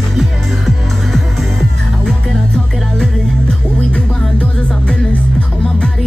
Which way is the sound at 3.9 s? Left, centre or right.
Left.